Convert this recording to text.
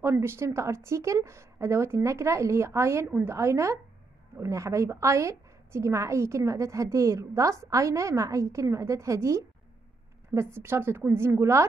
Unbestimmte Artikel، أدوات النكرة اللي هي ein und eine. قلنا يا حبايبي ein تيجي مع اي كلمة اداتها der، das، eine مع اي كلمة اداتها die، بس بشرط تكون Singular.